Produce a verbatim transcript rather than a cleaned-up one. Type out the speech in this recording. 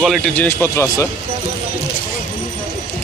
কোয়ালিটির জিনিসপত্র আছে।